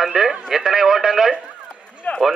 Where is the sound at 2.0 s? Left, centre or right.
Left.